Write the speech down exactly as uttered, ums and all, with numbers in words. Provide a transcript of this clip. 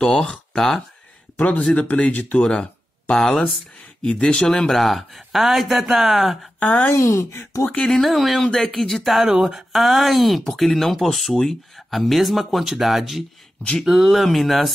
Thor, tá? Produzida pela editora Pallas. E deixa eu lembrar. Ai, Tata, ai, porque ele não é um deck de tarô. Ai, porque ele não possui a mesma quantidade de lâminas.